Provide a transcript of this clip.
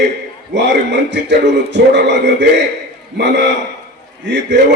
వారి మంచి చెడులు చూడాలనేది మన ఈ దేవుడు.